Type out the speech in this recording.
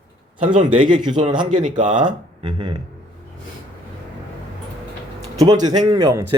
산소는 4개, 규소는 1개니까. 두 번째 생명체.